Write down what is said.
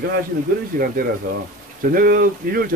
하시는 그런 시간대라서 저녁 일요일.